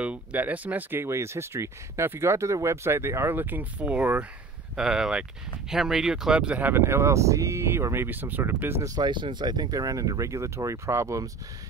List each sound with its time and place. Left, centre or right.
0.0 s speech: centre
4.7 s speech: centre
6.7 s speech: right
8.8 s speech: right